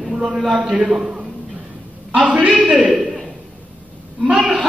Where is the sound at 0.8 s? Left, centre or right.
Centre.